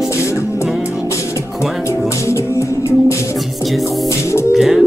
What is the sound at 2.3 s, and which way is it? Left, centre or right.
Music, left.